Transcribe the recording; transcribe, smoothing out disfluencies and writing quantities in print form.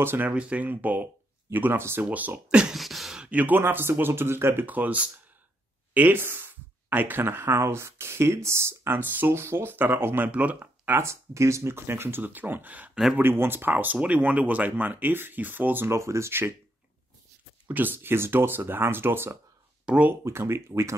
And everything, but you're gonna have to say what's up. You're gonna have to say what's up to this guy, because if I can have kids and so forth that are of my blood, that gives me connection to the throne. And everybody wants power. So what he wanted was like, man, if he falls in love with this chick, which is his daughter, the hand's daughter, bro, we can.